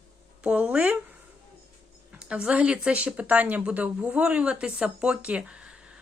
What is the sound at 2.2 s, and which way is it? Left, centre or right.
Speech, centre.